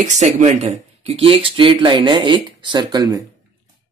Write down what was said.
एक सेगमेंट है, क्योंकि एक स्ट्रेट लाइन है एक सर्कल में।